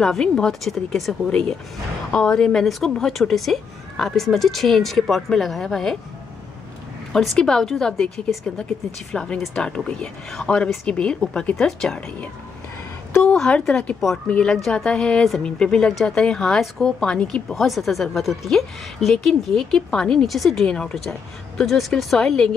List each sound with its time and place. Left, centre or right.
0.0 s speech: centre
2.1 s speech: centre
7.1 s speech: centre
9.1 s speech: centre
13.2 s a woman's voice: centre
14.5 s speech: centre
15.9 s speech: centre
16.2 s speech: centre